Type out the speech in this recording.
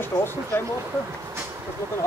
Straßen freimachen, dass man dann